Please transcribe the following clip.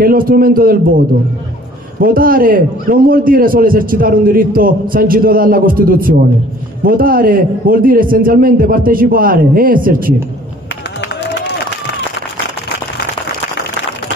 È lo strumento del voto. Votare non vuol dire solo esercitare un diritto sancito dalla Costituzione. Votare vuol dire essenzialmente partecipare e esserci.